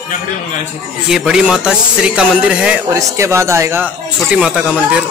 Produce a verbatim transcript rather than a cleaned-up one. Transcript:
ये बड़ी माता श्री का मंदिर है और इसके बाद आएगा छोटी माता का मंदिर।